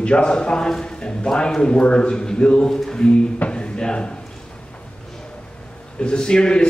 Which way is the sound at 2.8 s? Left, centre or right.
Left.